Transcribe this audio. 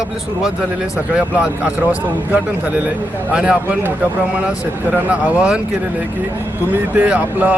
आपली सुरुवात झालेली आहे. सकाळी आपलं 11 वाजता उद्घाटन झालेलं आहे आणि आपण मोठ्या प्रमाणात शेतकऱ्यांना आवाहन केलेलं आहे की तुम्ही इथे आपला.